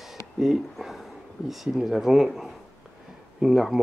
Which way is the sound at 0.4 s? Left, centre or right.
Centre.